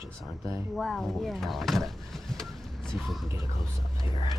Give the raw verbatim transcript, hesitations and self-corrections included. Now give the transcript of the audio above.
Aren't they? Holy Wow, yeah. cow, I gotta see if we can get a close-up here.